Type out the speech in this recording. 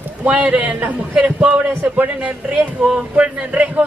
Mueren, las mujeres pobres se ponen en riesgo, ponen en riesgo.